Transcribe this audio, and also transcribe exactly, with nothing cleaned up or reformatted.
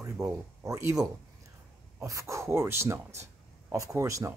Horrible or evil? Of course not. Of course not.